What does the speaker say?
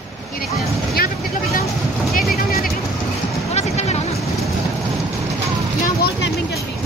ये देखो यहाँ पे देख लो, एक यहाँ देख लो, थोड़ा सिस्टम बनाओ ना। यहाँ वॉल क्लाइंबिंग चल रही है।